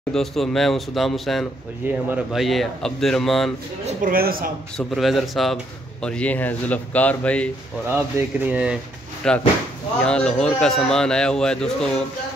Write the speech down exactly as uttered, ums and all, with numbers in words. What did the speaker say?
दोस्तों, मैं हूं सुदाम हुसैन और ये हमारा भाई है अब्दुल रहमान सुपरवाइजर साहब सुपरवाइज़र साहब और ये हैं जुल्फ़कार भाई और आप देख रहे हैं ट्रक। यहाँ लाहौर का सामान आया हुआ है दोस्तों।